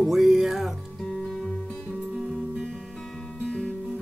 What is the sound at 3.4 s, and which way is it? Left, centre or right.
Music, left.